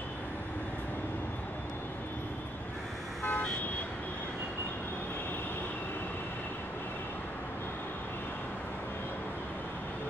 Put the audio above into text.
(no speech)